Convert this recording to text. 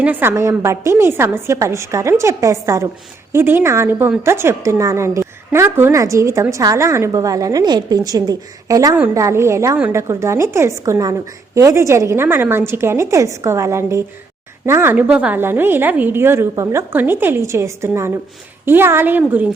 సమయం బట్టి మీ సమస్య పరిష్కారం చెప్పేస్తారు. ఇది నా అనుభవంతో చెప్తున్నానండి. నాకు నా జీవితం చాలా అనుభవాలను నేర్పించింది. ఎలా ఉండాలి, ఎలా ఉండకూడదు అని తెలుసుకున్నాను. ఏది జరిగినా మన మంచికే అని తెలుసుకోవాలండి. నా అనుభవాలను ఇలా వీడియో రూపంలో కొన్ని తెలియచేస్తున్నాను. ఈ ఆలయం గురించి.